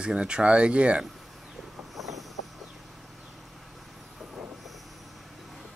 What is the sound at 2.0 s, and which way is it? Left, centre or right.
Vehicle, centre.